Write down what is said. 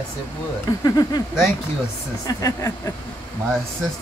Yes, it would. Thank you, assistant. My assistant.